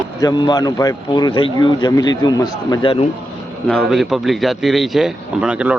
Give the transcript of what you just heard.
જમવાનું ભાઈ પૂરું થઈ ગયું, જમી લીધું મસ્ત મજાનું. અને હવે બધી પબ્લિક જતી રહી છે. હમણાં કેટલો.